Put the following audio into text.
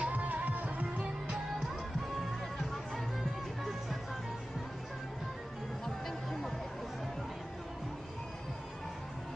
땡키모.